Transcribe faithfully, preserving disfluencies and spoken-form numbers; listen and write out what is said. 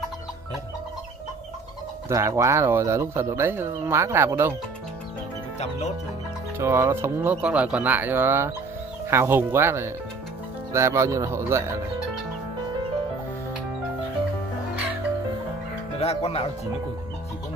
Hết. Già quá rồi, giờ lúc sao được đấy, má có làm được đâu. Giờ chỉ có chăm nốt thôi. Cho nó sống nốt quãng đời còn lại cho hào hùng quá này. Ra bao nhiêu là hậu duệ này. Ra con nào chỉ nó chỉ có.